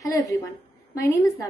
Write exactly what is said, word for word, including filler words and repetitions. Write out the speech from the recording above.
Hello everyone, my name is Navya.